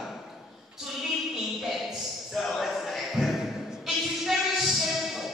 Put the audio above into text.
To live in debt. Sɛ ɔbɛtena ɛka mu. It is very shameful.